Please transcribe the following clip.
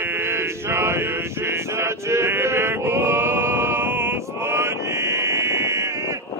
Крещающийся Тебе, Господи,